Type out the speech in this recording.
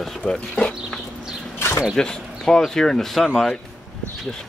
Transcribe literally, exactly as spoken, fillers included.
But yeah, just pause here in the sunlight. Just